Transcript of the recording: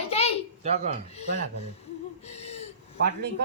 ચાકણ. કોના કરે પાટલી.